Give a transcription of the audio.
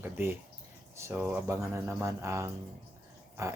Gabi. So abangan na naman ang